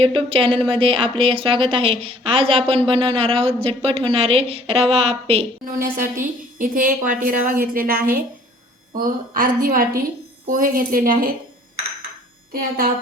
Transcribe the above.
YouTube चॅनलमध्ये आपले स्वागत आहे. आज आपण बनवणार आहोत झटपट होणारे रवा आप्पे. बनवण्यासाठी इथे एक वाटी रवा घेतलेला आहे व अर्धी वाटी पोहे घेतलेले आहेत. ते आता.